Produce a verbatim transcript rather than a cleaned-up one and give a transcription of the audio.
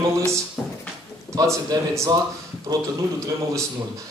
Утримались двадцять дев'ять за, проти нуль, утримались нуль.